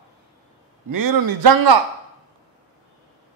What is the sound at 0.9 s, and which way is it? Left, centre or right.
Speech, right.